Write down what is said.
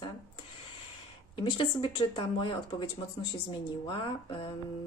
I myślę sobie, czy ta moja odpowiedź mocno się zmieniła.